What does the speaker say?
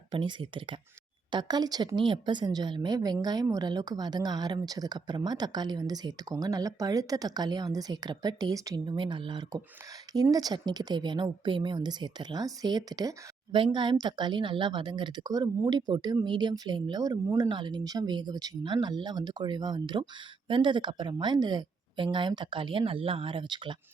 பண்ணி சேர்த்துருக்கேன். தக்காளி சட்னி எப்போ செஞ்சாலுமே வெங்காயம் ஓரளவுக்கு வதங்க ஆரம்பித்ததுக்கப்புறமா தக்காளி வந்து சேர்த்துக்கோங்க. நல்லா பழுத்த தக்காளியாக வந்து சேர்க்குறப்ப டேஸ்ட் இன்னுமே நல்லாயிருக்கும். இந்த சட்னிக்கு தேவையான உப்பையுமே வந்து சேர்த்துடலாம். சேர்த்துட்டு வெங்காயம் தக்காளி நல்லா வதங்கிறதுக்கு ஒரு மூடி போட்டு மீடியம் ஃப்ளேமில் ஒரு 3-4 நிமிஷம் வேக வச்சிங்கன்னா நல்லா வந்து குழைவாக வந்துடும். வெந்ததுக்கப்புறமா இந்த வெங்காயம் தக்காளியை நல்லா ஆற வச்சுக்கலாம்.